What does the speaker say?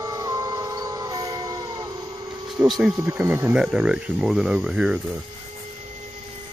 Still seems to be coming from that direction more than over here, though.